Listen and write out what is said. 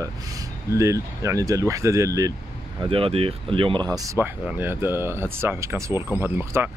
الليل، يعني ديال الوحدة ديال الليل. هذه غادي اليوم راها الصباح، يعني هاد الساعة فاش كنصور لكم هذا المقطع.